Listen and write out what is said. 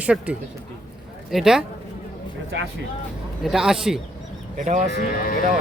63। এটা? 80। এটা 80। এটাও 80, এটাও।